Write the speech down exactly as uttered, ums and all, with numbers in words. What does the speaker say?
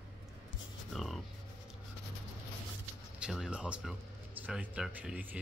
No. Chilling in the hospital. It's very therapeutic.